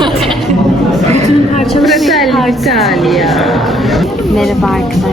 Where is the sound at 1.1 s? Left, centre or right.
Right.